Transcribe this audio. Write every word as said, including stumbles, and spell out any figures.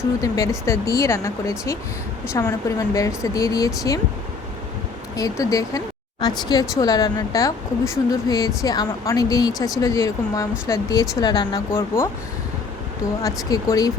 শুরুতে বেরেস্তা দিয়ে রান্না করেছি, সামান্য পরিমাণ বেরেস্তা দিয়ে দিয়েছি। এই তো দেখেন আজকে ছোলা রান্নাটা খুবই সুন্দর হয়েছে। আমার অনেক দিন ইচ্ছা ছিল যে এরকম ময় মশলা দিয়ে ছোলা রান্না করব, তো আজকে করেই।